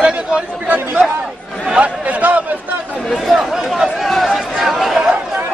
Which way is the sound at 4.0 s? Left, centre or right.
Centre.